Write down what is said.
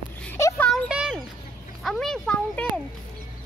ए fountain, अम्मी fountain.